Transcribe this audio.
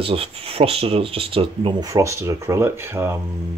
There's a frosted, it's just a normal frosted acrylic.